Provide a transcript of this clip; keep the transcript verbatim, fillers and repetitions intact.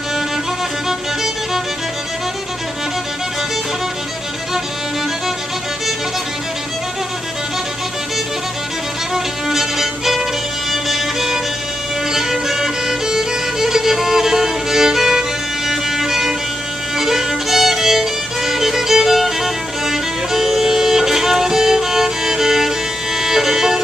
(no speech)